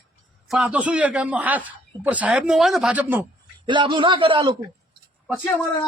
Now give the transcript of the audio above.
પણ આ તો શું છે કે એમનો હાથ ઉપર સાહેબનો હોય ને ભાજપનો, એટલે આ બધું ના કરે આ લોકો. પછી અમારે.